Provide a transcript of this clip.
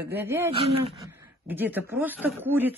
Говядина, где-то просто курица.